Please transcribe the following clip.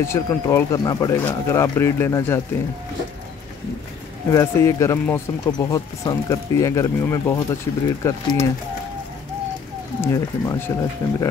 Control करना पड़ेगा अगर आप ब्रीड लेना चाहते हैं। वैसे ये गर्म मौसम को बहुत पसंद करती है, गर्मियों में बहुत अच्छी ब्रीड करती हैं। ये देखिए माशाल्लाह इसमें भी।